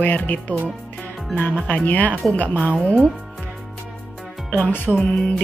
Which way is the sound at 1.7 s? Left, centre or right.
Left.